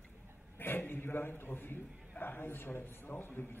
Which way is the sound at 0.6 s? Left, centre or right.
Left.